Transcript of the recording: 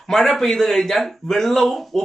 മഴ പെയ്തു കഴിഞ്ഞാൽ വെള്ളവും